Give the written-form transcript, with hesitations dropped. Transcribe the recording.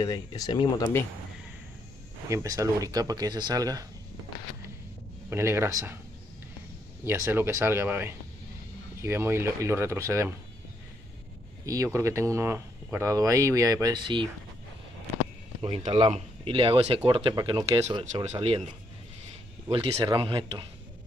Ese mismo también. Voy a empezar a lubricar para que ese salga. Ponerle grasa y hacer lo que salga, va a ver. Y vemos y lo retrocedemos. Y yo creo que tengo uno guardado ahí. Voy a ver si los instalamos. Y le hago ese corte para que no quede sobresaliendo. Vuelta y cerramos esto.